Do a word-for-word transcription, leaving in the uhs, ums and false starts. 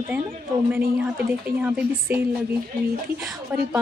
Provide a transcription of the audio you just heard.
हैं ना, तो मैंने यहाँ पे देखा, यहाँ पे भी सेल लगी हुई थी और ये।